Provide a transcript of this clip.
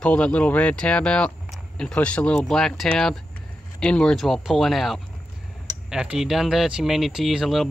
Pull that little red tab out and push the little black tab inwards while pulling out. After you've done that, you may need to use a little